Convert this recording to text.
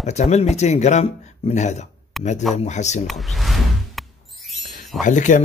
غتعمل 200 غرام من هذا محسن الخبز. وبحال اللي.